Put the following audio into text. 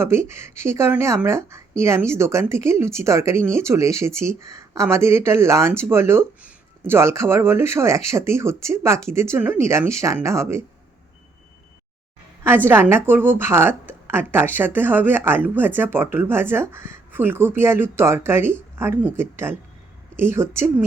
হবে, সেই কারণে আমরা নিরামিষ দোকান থেকে লুচি তরকারি নিয়ে চলে এসেছি। আমাদের এটা লাঞ্চ বলো, জলখাবার বলো, সব একসাথেই হচ্ছে। বাকিদের জন্য নিরামিষ রান্না হবে। আজ রান্না করব ভাত, আর তার সাথে হবে আলু ভাজা, পটল ভাজা, ফুলকপি আলুর তরকারি আর মুগের ডাল। এই হচ্ছে।